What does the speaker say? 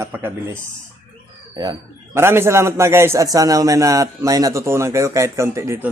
Napakabilis. Ayan. Maraming salamat mga guys at sana may natutunan kayo kahit kaunti dito.